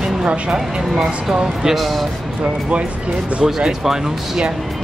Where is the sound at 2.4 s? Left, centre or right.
Right.